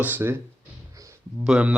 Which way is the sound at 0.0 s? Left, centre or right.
Right.